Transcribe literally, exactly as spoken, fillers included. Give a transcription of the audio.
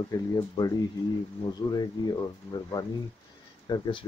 के लिए बड़ी ही मौज़ूँ रहेगी। और मेहरबानी करके इस।